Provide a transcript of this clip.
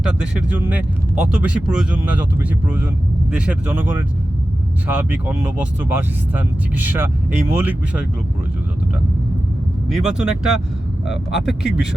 একটা দেশের জন্য অত বেশি প্রয়োজন না যত বেশি প্রয়োজন দেশের জনগণের স্বাভাবিক অন্ন, বস্ত্র, বাসস্থান, চিকিৎসা, এই মৌলিক বিষয়গুলো প্রয়োজন যতটা। নির্বাচন একটা আপেক্ষিক বিষয়।